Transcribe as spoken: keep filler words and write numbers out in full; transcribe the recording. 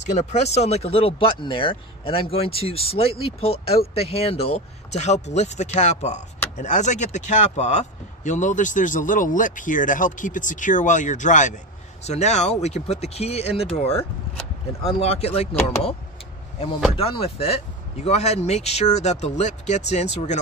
It's gonna press on like a little button there, and I'm going to slightly pull out the handle to help lift the cap off. And as I get the cap off, you'll notice there's a little lip here to help keep it secure while you're driving. So now we can put the key in the door and unlock it like normal. And when we're done with it, you go ahead and make sure that the lip gets in. So we're gonna